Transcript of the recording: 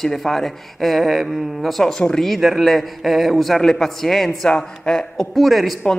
Fare? Non so, sorriderle, usarle pazienza, oppure rispondere.